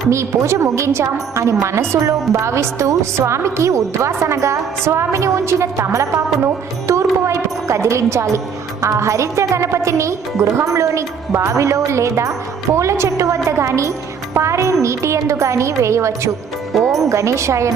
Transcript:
మీ పూజ ముగించాం అని మనసులో భావిస్తూ స్వామికి ఉద్వాసనగా స్వామిని ఉంచిన తమలపాకును తూర్పు వైపుకు కదిలించాలి. ఆ హరిద్ర గణపతిని గృహంలోని బావిలో లేదా పూల చెట్టు వద్ద కానీ పారే నీటి యందు కానీ వేయవచ్చు. ఓం గణేశాయ.